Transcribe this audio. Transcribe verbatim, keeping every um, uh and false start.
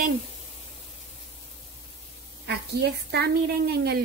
Aquí está, miren, en el